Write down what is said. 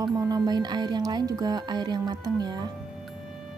Mau nambahin air yang lain juga air yang mateng ya.